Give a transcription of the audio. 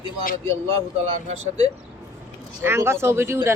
ফাতেমা রাদিয়াল্লাহু তাআলা আনহার সাথে আঙ্গ ছবিটি।